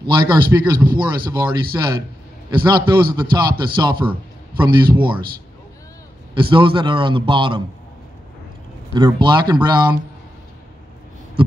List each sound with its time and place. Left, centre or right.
0.1 s a man's voice: centre
6.3 s a man's voice: right
8.9 s speech: centre